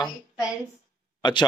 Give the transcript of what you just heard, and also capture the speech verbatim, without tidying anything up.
Pens. अच्छा।